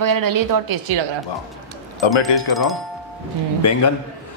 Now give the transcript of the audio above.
वगैरह डली है तो और टेस्टी लग रहा है। अब मैं टेस्ट कर रहा हूँ बैंगन।